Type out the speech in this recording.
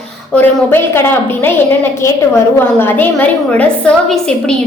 ஒரு மொபைல் கடை அப்படின்னா என்னென்ன கேட்டு வருவாங்க, அதே மாதிரி உங்களோட சர்வீஸ் எப்படி.